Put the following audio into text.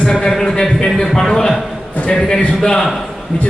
सरकारकडे त्या ठिकाणी जर पाठवला तर त्या ठिकाणी सुद्धा निश्चित.